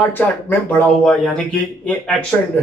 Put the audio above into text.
Chart में बढ़ा हुआ है, यानी कि ये एक्सटेंडेड।